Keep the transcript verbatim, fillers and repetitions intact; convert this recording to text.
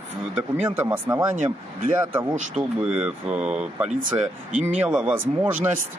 Документом, основанием для того, чтобы полиция имела возможность.